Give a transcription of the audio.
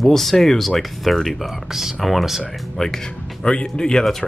We'll say it was like 30 bucks, I want to say. Like, oh yeah, that's right.